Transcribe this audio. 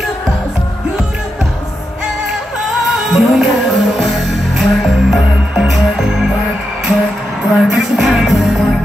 The boss, you the boss at home. You ain't gotta go to work, work, work, work, work, work, work, but you gotta go to work.